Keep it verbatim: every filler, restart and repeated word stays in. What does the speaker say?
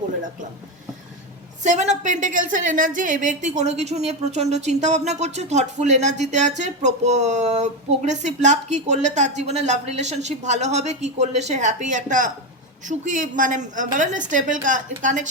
বলে রাখলাম। Seven of পেন্টাকেলসের energy, এই ব্যক্তি কোনো কিছু নিয়ে প্রচণ্ড চিন্তা ভাবনা করছে, থটফুল এনার্জিতে আছে। প্রোগ্রেসিভ লাভ, কি করলে তার জীবনে লাভ রিলেশনশিপ ভালো হবে, কি করলে সে হ্যাপি, একটা সুখী, মানে বলে না, স্টেবল কানেকশন।